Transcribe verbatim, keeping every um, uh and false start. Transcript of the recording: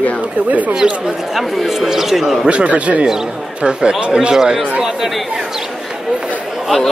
Okay, we're from Richmond. I'm from Richmond, Virginia. Richmond, Virginia. Perfect. Enjoy.